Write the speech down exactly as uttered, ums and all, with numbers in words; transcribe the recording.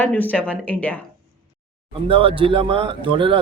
News seven India. Ahmedabad જિલ્લામાં ધોલેરા.